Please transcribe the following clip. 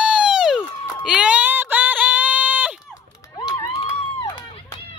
Yeah, buddy!